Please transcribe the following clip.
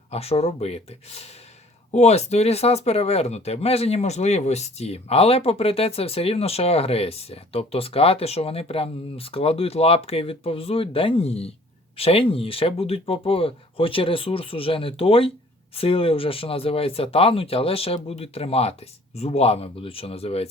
А що робити? Ось, Турісас перевернути, обмежені можливості, але попри те, це все рівно ще агресія. Тобто сказати, що вони прям складуть лапки і відповзуть, да ні. Ще ні, ще будуть, хоч і ресурс уже не той, сили вже, що називається, тануть, але ще будуть триматись. Зубами будуть, що називається.